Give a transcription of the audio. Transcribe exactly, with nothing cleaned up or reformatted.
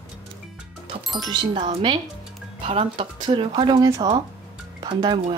덮어주신 다음에 바람떡 틀을 활용해서 반달 모양.